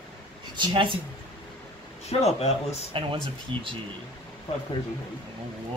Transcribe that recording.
Jazzy. Shut up, Atlas. And one's a PG. 5 cards in hand.